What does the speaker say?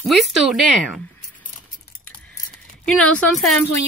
We stooped down. You know, sometimes when